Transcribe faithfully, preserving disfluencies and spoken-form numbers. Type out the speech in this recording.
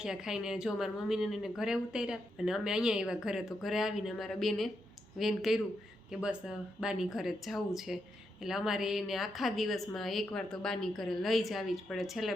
ખાઈને જો મારા મમ્મીને એને ઘરે ઉતાર્યા અને અમે અહીંયા આવ્યા ઘરે. તો ઘરે આવીને અમારા બેને વેન કર્યું કે બસ બાની ઘરે જ જવું છે. એટલે અમારે એને આખા દિવસમાં એકવાર તો બાની ઘરે લઈ જ આવી જ પડે. છેલ્લે.